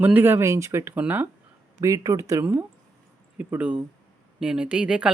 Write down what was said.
ముందుగా వేయించి పెట్టుకున్న బీట్రూట్ తురుము ఇప్పుడు నేనైతే ఇదే.